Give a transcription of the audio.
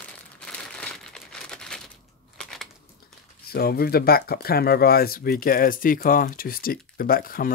So with the backup camera, guys, we get a sticker to stick the back camera.